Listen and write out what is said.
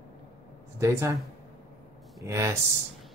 It's daytime? Yes.